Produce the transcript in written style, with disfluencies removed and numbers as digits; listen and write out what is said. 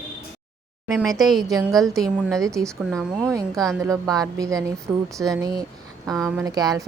మేమైతే ఈ జంగల్ థీమ్ ఉన్నది తీసుకున్నాము. ఇంకా అందులో బార్బీదని, ఫ్రూట్స్ అని, మనకి.